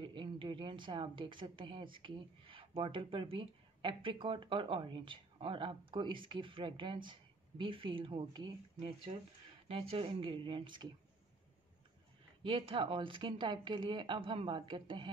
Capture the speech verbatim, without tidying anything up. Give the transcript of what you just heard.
Ingredients हैं, आप देख सकते हैं इसकी बॉटल पर भी एप्रिकॉट और ऑरेंज, और आपको इसकी फ्रेगरेंस भी फील होगी nature natural ingredients की। ये था all skin type के लिए। अब हम बात करते हैं।